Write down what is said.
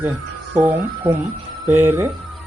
ഓം ഹും പേര്.